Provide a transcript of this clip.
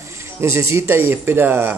Necesita y espera.